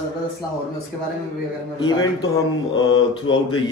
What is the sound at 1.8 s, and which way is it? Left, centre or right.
Speech, centre.